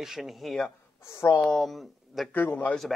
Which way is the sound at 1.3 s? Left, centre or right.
Centre.